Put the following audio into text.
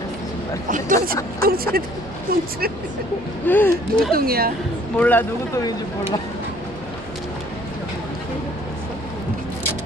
똥, 똥, 똥. 누구 똥이야? 몰라, 누구 똥인지 몰라.